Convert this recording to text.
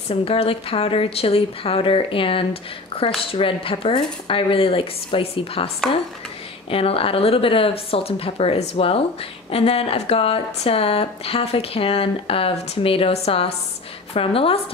Some garlic powder, chili powder, and crushed red pepper. I really like spicy pasta. And I'll add a little bit of salt and pepper as well. And then I've got half a can of tomato sauce from the last